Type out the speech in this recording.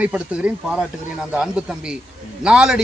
பெருமைப்படுத்துகிறேன், பாராட்டுகிறேன். அந்த அன்பு தம்பி நாலடி.